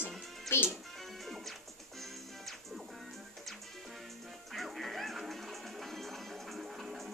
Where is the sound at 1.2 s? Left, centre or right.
Centre.